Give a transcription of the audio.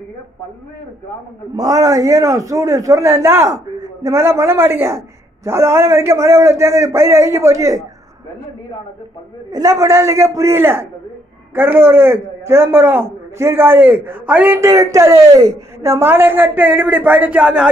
பல்வேறு கிராமங்கள் மானம் ஈனம் சூடு சொரணம் இருந்தா இந்த மாதிரிலாம் பண்ண மாட்டீங்க. சாதாரண வரைக்கும் மழை இவ்வளோ தேங்குது, பயிர் அழிஞ்சு போச்சு. என்ன பண்ணாலும் எனக்கே புரியல. கடலூர், சிதம்பரம், சீர்காழி அழிந்து விட்டது. இந்த மானங்கட்ட எடுபிடி பழனிசாமி.